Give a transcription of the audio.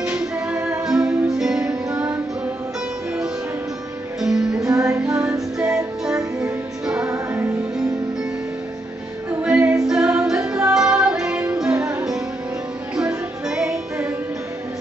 Down to Carnforth Station, and I can't step back in time. The whistle was blowing, but I was a plaything.